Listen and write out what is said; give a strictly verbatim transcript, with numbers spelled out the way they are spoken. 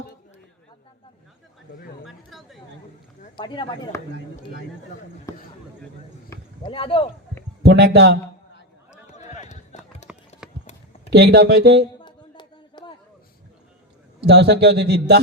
पुन्हा एकदा एक धाव मिळते. धावसंख्या होती ती दहा.